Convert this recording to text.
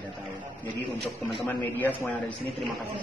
Tahu. Jadi untuk teman-teman media semua yang ada di sini, terima kasih.